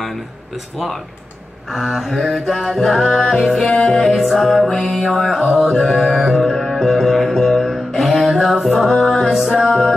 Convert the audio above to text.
This vlog. I heard that life gets hard when you're older, and the fun starts.